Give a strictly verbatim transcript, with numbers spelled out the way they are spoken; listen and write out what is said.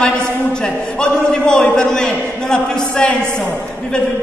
Mai mi sfugge, ognuno di voi per me non ha più senso. Vi vedo in